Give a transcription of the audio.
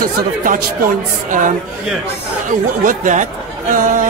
Sort of touch points Yes. with that.